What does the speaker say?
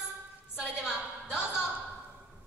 それではどうぞ。